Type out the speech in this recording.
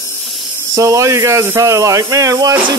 So a lot of you guys are probably like, man, what's he